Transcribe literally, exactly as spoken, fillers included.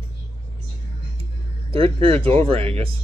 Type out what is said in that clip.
Third period's over, Angus.